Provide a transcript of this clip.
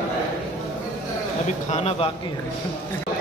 अभी खाना बाकी है।